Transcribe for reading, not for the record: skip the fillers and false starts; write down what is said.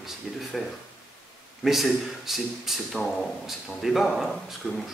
Essayer de faire. Mais c'est en débat, hein, parce que